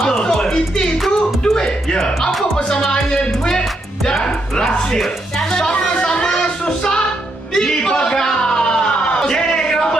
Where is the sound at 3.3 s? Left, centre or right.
Centre.